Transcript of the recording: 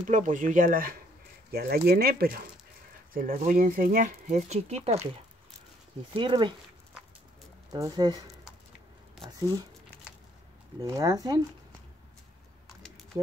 Pues yo ya la llené, pero se las voy a enseñar. Es chiquita, pero sí sirve. Entonces, así le hacen.